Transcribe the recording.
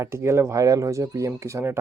আর্টিকেলে viral হয়েছে PM কিষানের।